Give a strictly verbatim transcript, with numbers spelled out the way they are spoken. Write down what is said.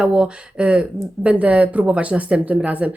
Będę próbować następnym razem.